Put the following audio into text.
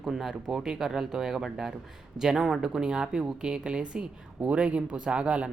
పోటీ కర్రలతో ఎగబడ్డారు. జనం అడ్డుకుని ఆపి కేకలేసి ఊరేగింపు సాగాలన్నారు.